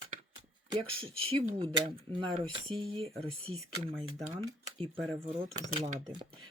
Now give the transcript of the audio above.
Чи буде на Росії російський майдан і переворот влади?